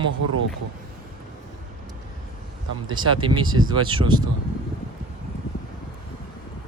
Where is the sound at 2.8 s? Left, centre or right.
Centre.